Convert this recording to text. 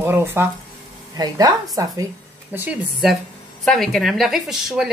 مغروفه هيدا صافي، ماشي بزاف. صافي كنعملها غير في الشوا.